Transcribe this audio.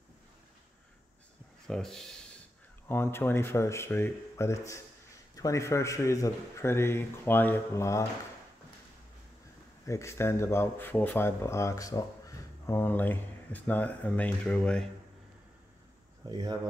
So it's on 21st Street, but it's 21st Street is a pretty quiet block. It extends about 4 or 5 blocks only. It's not a main throughway. So you have a